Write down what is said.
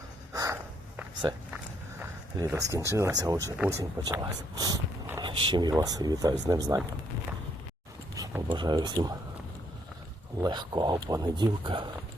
Все. Літо скінчилося, осінь почалась. З чим я вас і вітаю з Днем знань. Побажаю всім легкого понеділка.